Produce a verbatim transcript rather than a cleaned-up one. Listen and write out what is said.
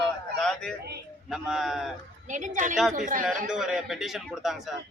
அதாவது நம்ம ஹெட் ஆஃபீஸ்ல இருந்து ஒரு பெட்டிஷன் கொடுத்தாங்க சார்.